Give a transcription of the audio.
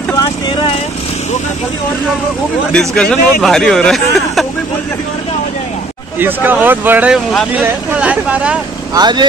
तो आज तेरा है, वो कल किसी और का, डिस्कशन बहुत भारी हो रहा है। इसका बहुत बड़ा मुश्किल है। आज।